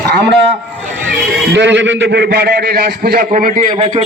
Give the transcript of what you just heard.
আমরা দোলগোবিন্দপুর বারোয়ারি রাসপূজা কমিটি এবছর।